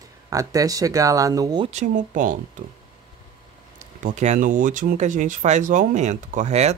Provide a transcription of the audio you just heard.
Até chegar lá no último ponto. Porque é no último que a gente faz o aumento, correto?